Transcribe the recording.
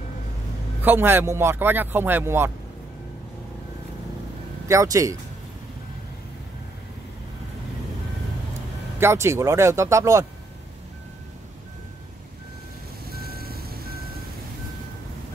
Không hề mù mọt các bác nhá, không hề mù mọt. Keo chỉ. Keo chỉ của nó đều tấp tấp luôn.